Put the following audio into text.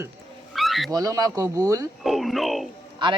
বলো মা কবুল। আর।